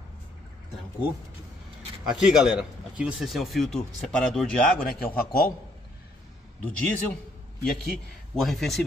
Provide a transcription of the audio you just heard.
Trancou. Aqui, galera, aqui vocês têm o filtro separador de água, né, que é o Racol do diesel. E aqui o arrefecimento.